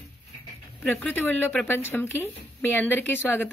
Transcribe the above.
ప్రకృతి ఒడిలో ప్రపంచంకి మీ అందరికీ స్వాగతం.